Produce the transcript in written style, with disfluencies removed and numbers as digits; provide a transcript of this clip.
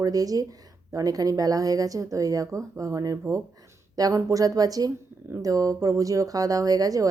করে দিয়েছি, অনেকখানি বেলা হয়ে গেছে। তো এই দেখো ভগবানের ভোগ। তো এখন প্রসাদ পাচ্ছি। তো প্রভুজিরও খাওয়া দাওয়া হয়ে গেছে, ও।